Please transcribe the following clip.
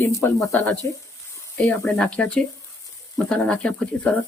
Simple મસાલા છે એ આપણે નાખ્યા છે. મસાલા નાખ્યા પછી સરસ.